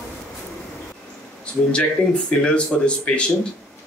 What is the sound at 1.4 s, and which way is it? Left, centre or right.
Speech, centre.